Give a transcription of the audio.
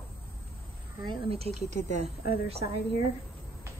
All right, let me take you to the other side here.